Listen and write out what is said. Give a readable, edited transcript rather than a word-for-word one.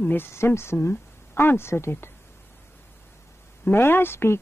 Miss Simpson answered it. "May I speak